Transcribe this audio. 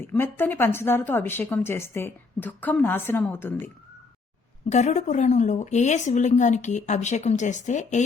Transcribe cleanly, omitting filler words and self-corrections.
మెత్తని పంచదారతో అభిషేకం చేస్తే దుఃఖం నాశనమవుతుంది. గరుడ పురాణంలో ఏ ఏ శివలింగానికి అభిషేకం చేస్తే ఏ